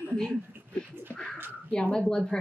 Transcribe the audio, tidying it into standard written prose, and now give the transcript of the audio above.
Yeah, my blood pressure.